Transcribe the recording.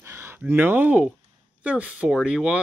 No, they're 40 watt.